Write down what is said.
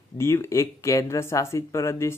દીવ એક કેન્દ્ર શાસિત પ્રદેશ.